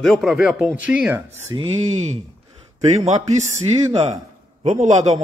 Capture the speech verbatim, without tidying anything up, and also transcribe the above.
Deu para ver a pontinha? Sim! Tem uma piscina. Vamos lá dar uma